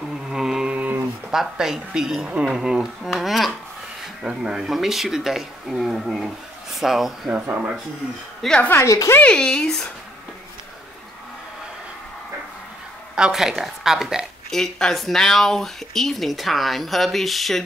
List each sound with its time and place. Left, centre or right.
0.1 s a sound: centre
0.7 s a sound: right
1.3 s a woman's voice: centre
7.2 s speech: right
8.4 s speech: centre
8.7 s a woman's voice: left
9.2 s speech: centre
13.1 s a woman's voice: centre
14.5 s speech: centre